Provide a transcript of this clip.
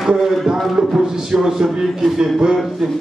Que dans l'opposition, celui qui fait peur, c'est